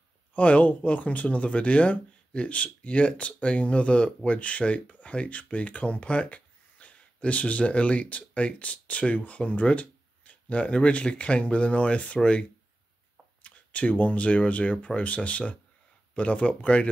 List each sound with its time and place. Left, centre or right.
0.4 s speech: left